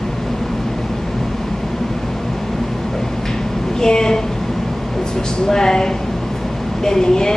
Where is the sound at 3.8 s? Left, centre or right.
Left.